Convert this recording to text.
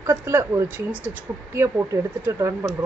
பக்கத்தில் ஒரு chain stitch குட்டியாக போட்டு எடுத்துகிட்டு டர்ன் பண்ணுறோம்.